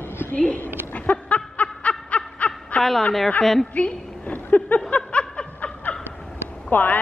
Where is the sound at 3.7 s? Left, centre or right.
Left.